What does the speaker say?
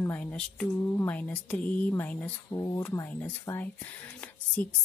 -2, -3, -4, -5, 6।